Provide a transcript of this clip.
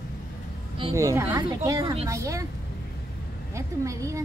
Bien. Cabal, te queda esa playera. Es tu medida.